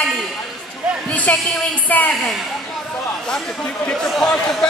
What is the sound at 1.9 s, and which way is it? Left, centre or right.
Speech, centre.